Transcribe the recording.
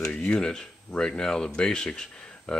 The unit right now, the basics.